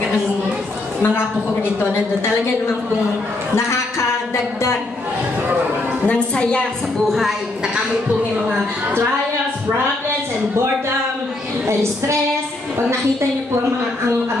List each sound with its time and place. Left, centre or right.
1.0 s a woman's voice: left
6.0 s a woman's voice: centre
7.1 s a woman's voice: centre
11.6 s a sound: right